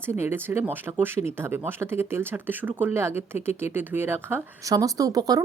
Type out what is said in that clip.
নেড়ে ছেড়ে মশলা কষিয়ে নিতে হবে। মশলা থেকে তেল ছাড়তে শুরু করলে আগের থেকে কেটে ধুয়ে রাখা সমস্ত উপকরণ।